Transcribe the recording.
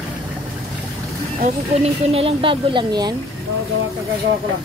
O, kukunin ko na lang. Bago lang yan. Oo, gagawa ko lang.